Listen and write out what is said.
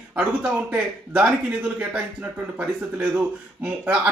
అడుగుతూ ఉంటే దానికి నిధులు కేటాయించినటువంటి పరిస్థితి లేదు.